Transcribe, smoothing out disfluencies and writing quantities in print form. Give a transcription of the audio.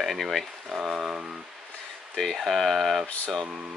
Anyway, they have some